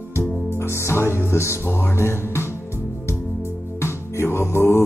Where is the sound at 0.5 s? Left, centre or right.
Left.